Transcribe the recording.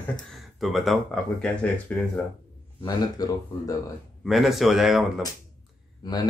तो बताओ आपका कैसा एक्सपीरियंस रहा? मेहनत करो फुल दवाई, मेहनत से हो जाएगा मतलब। मेहनत।